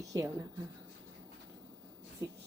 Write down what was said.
เขียวนะคะ สี